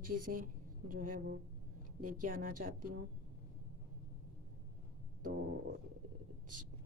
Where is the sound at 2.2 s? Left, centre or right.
Right.